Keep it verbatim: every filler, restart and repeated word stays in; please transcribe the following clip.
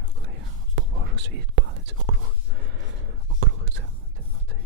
Коли я повожу свій палець округ, округ цього, цього, цієї.